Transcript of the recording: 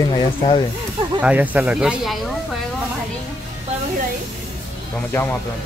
Allá está, ve. Ah, ya está la cosa. Ahí hay un juego. Vamos ahí. ¿Podemos ir ahí? Vamos, ya vamos a preguntar.